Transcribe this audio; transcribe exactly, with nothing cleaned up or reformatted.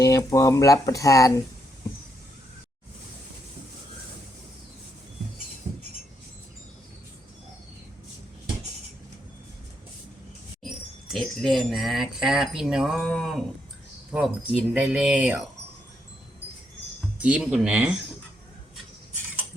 พร้อมรับประทาน เสร็จแล้วนะคะพี่น้อง พร้อมกินได้แล้ว จิ้มก่อนนะ